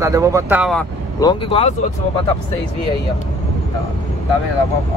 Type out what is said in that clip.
Eu vou botar, ó, longo igual as outras, eu vou botar pra vocês verem aí, ó. Tá vendo?